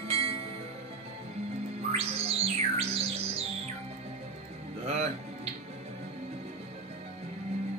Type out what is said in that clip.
Да.